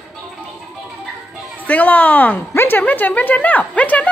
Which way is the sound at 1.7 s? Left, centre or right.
Left.